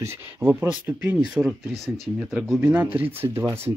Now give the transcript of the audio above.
То есть вопрос ступеней 43 сантиметра, глубина 32 сантиметра.